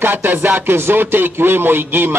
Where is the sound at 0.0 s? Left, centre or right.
Right.